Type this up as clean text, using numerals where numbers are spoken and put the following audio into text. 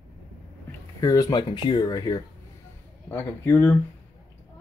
Here's my computer right here. My computer.